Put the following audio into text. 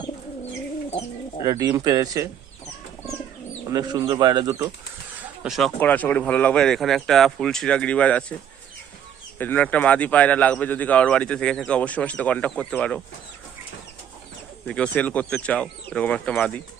এটা ডিম পেরেছে, অনেক সুন্দর পায়রা দুটো। তো শখ করে আশা করি ভালো লাগবে। আর এখানে একটা ফুলশিরা গিরিবাজ আছে, এর জন্য একটা মাদি পায়রা লাগবে। যদি কারোর বাড়িতে থেকে থাকে অবশ্যই আমার সাথে কন্ট্যাক্ট করতে পারো, যদি কেউ সেল করতে চাও এরকম একটা মাদি।